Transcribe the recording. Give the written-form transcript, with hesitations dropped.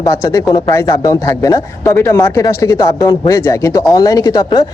বাচ্চাদের কোনো price up down থাকবে না। তবে এটা মার্কেট আসলে কিন্তু আপ ডাউন হয়ে যায়, কিন্তু অনলাইনে কিন্তু আপনারা